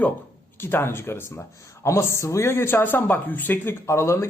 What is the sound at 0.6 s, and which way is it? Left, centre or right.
Speech, left.